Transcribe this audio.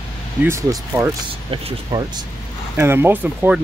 Useless parts, extra parts. And the most important